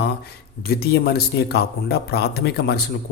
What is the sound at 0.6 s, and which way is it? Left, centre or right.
Speech, left.